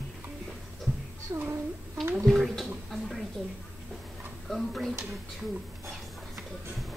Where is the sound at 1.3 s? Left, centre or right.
Right.